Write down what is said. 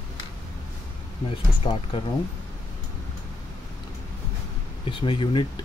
मैं इसको स्टार्ट कर रहा हूँ। इसमें यूनिट